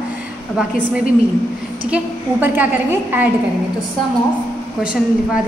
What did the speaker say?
और बाकी इसमें भी मीन, ठीक है। ऊपर क्या करेंगे, ऐड करेंगे, तो sum of question लिखवा।